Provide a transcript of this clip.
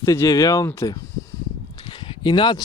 Dziewiąty. Inaczej.